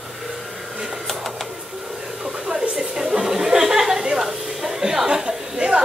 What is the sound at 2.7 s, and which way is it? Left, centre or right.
Chuckle, centre.